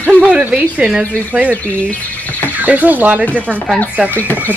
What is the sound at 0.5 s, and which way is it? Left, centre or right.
Speech, centre.